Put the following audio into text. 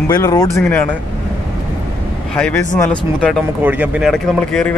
മുംബൈയിലെ റോഡ്സ് ഇങ്ങനെയാണ്. ഹൈവേസ് നല്ല സ്മൂത്തായിട്ട് നമുക്ക് ഓടിക്കാം. പിന്നെ ഇടയ്ക്ക് നമ്മൾ കയറി.